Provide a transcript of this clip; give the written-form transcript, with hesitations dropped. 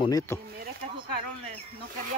Bonito. Y mire que su carón no quería.